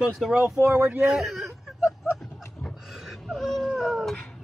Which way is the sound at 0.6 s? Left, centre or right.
Right.